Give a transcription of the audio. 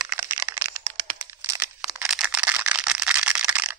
(no speech)